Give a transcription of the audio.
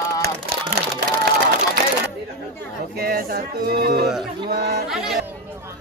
Ya, oke. Oke, satu, dua, tiga.